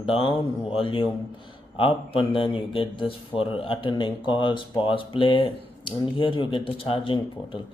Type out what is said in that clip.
Down, volume up, and then you get this for attending calls, pause, play, and here you get the charging portal.